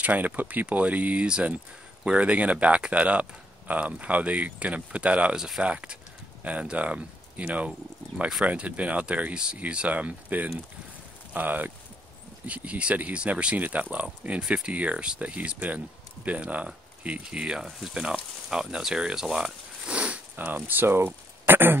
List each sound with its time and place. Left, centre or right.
0.0 s speech: right